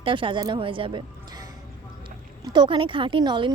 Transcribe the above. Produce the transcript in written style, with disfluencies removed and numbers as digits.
সাজানো হয়ে যাবে। তো ওখানে খাঁটি নলেন।